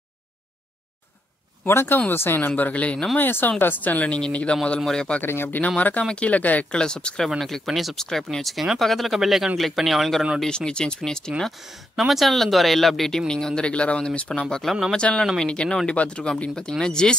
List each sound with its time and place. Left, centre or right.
1.7 s speech: left
2.5 s speech: left
3.2 s speech: left
4.7 s speech: centre
5.2 s speech: left
5.8 s speech: left
6.7 s speech: centre
7.2 s speech: centre
8.0 s speech: centre
10.4 s speech: centre
12.0 s speech: centre